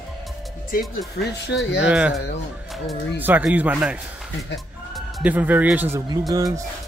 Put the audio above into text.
You tape the fridge shut? Yeah, so I don't overeat. So I could use my knife. Different variations of glue guns.